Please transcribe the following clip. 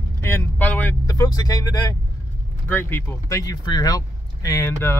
And by the way, the folks that came today, great people. Thank you for your help. And